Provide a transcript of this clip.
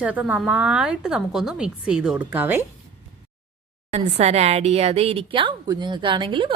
ചേർത്ത് നന്നായിട്ട് നമുക്കൊന്ന് മിക്സ് ചെയ്ത് കൊടുക്കാവേ. പഞ്ചസാര ആഡ് ചെയ്യാതെ ഇരിക്കാം. കുഞ്ഞുങ്ങൾക്കാണെങ്കിൽ.